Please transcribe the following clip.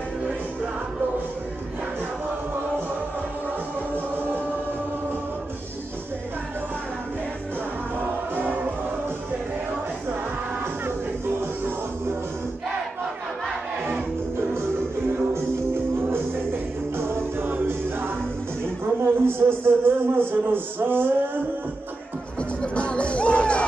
Y como dice este tema, se lo saben.